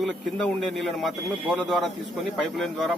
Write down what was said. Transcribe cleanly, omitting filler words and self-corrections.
కింద ఉండే నీళ్లను మాత్రమే బోర్ల ద్వారా తీసుకుని పైప్ లైన్ ద్వారా.